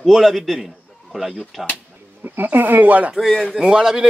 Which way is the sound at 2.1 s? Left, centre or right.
Right.